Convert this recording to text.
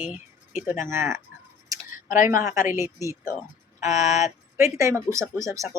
Ito na nga. Marami makaka-relate dito. At pwede tayo mag-usap-usap sa